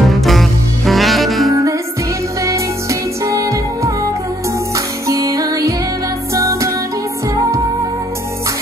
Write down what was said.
Un destin fericit ce ne leagă, e aievea sau doar visez.